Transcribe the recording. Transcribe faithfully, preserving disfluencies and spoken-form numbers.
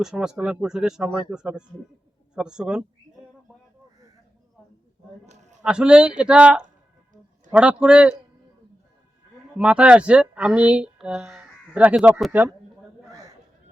সমাজ কল্যাণ পরিষদের সম্মানিত সদস্য সদস্যগণ, আসলে এটা হঠাৎ করে মাথায় আসছে। আমি ব্র্যাকে জব করতাম।